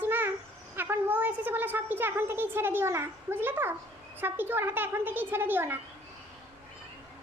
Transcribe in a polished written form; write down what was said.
মা, এখন বউ এসেছে বলে সব কিছু এখন থেকেই ছেড়ে দিও না, বুঝলে তো? সব কিছু ওর হাতে এখন থেকেই ছেড়ে দিও না।